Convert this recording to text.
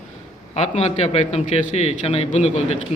ఆత్మహత్యా ప్రయత్నం చేసి చాలా ఇబ్బందులు తెచ్చుకున్నారు.